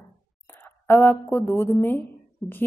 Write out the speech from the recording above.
अब आपको दूध में घी।